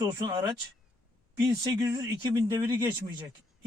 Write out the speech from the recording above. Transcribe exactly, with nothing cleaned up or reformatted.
Olsun araç bin sekiz yüz iki bin deviri geçmeyecek.